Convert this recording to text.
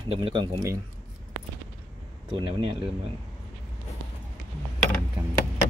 เดี๋ยวผมจะกดของผมเอง สูตรไหนวะเนี่ยลืมแล้ว กรรม